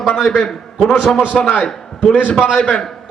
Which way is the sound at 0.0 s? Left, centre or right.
Centre.